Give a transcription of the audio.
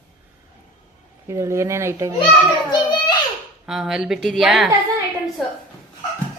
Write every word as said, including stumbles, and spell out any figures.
ಇದರಲ್ಲಿ ಏನೇನು ಐಟಮ್? ಹಾಂ, ಅಲ್ಲಿ ಬಿಟ್ಟಿದ್ಯಾ? Dozen items.